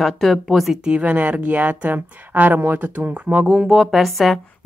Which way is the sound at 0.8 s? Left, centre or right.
Right.